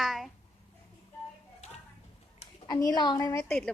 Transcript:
อันนี้ลองได้ไหมติดหรือ